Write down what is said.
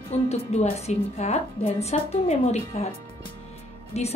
Untuk 2 SIM card dan 1 memory card. Di